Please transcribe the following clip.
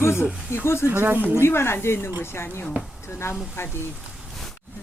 이곳은 지금 우리만 앉아 있는 것이 아니요. 저 나무 가지.